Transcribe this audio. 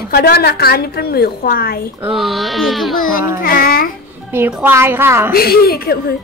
ขอโทษนะคะนี่เป็นหมีควาย เอออัน หมีกระบือนะคะ หมีควายค่ะ กระบือ